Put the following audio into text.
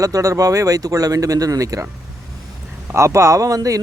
தொடர்பாகவே வைத்துக்கொள்ள வேண்டும் என்று நினைக்கிறான். அப்போ அவன் வந்து.